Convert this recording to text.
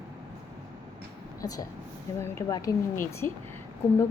আচ্ছা, এবার আমি একটা বাটি নিয়ে নিয়েছি। কুমড়ো।